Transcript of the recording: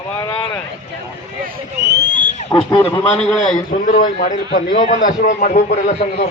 ಕುಸ್ತಿ ಅಭಿಮಾನಿಗಳೇ, ಸುಂದರವಾಗಿ ಮಾಡಿಲ್ಪ. ನೀವು ಬಂದು ಆಶೀರ್ವಾದ ಮಾಡಿ ಹೋಗ್ಬರಲ್ಲ ಸಂಘದವ್ರು.